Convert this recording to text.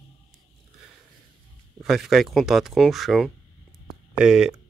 Vai ficar em contato com o chão.